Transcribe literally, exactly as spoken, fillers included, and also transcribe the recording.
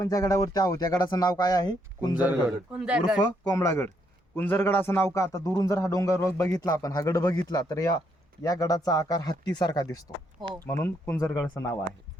आपण ज्या गडावरती आहोत त्या गडाचं नाव काय आहे? कुंजरगड. कुंजरगड. उर्फ कोंबडागड. कुंजरगड असं नाव का? आता दुरून जर हा डोंगर बघितला आपण, हा गड बघितला तर या या गडाचा आकार हत्तीसारखा दिसतो, हो. म्हणून कुंजरगड असं नाव आहे.